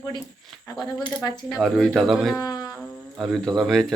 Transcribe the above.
পড়ি, আর কথা বলতে পারছি না। আর ওই দাদাভাইয়ের।